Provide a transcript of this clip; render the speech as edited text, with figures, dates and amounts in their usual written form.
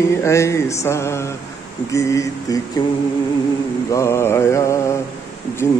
ऐसा गीत क्यों गाया।